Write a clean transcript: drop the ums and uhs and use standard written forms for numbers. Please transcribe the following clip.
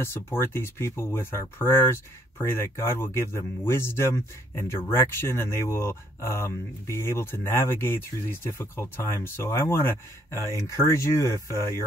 Support these people with our prayers. Pray that God will give them wisdom and direction, and they will be able to navigate through these difficult times. So I want to encourage you, if you're